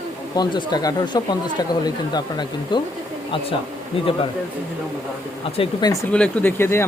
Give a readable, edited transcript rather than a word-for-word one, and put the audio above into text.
50 টাকা, 1850 টাকা হলে কিন্তু আপনারা কিন্তু আচ্ছা নিতে পারেন। আচ্ছা, একটু পেন্সিলগুলো একটু দেখিয়ে দিই।